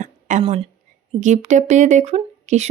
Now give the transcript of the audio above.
এমন গিফটটা পেয়ে দেখুন কি।